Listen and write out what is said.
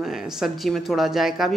सब्जी में थोड़ा जायका भी।